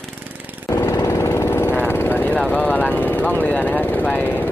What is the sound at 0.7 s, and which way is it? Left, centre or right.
Jackhammer, left.